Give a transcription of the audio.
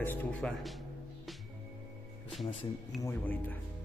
Estufa. Es una hace muy bonita.